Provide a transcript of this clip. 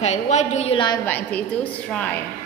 Okay, why do you like Vạn Thị Tú Shrine?